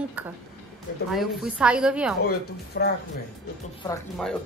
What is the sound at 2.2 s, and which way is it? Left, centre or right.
Speech, left.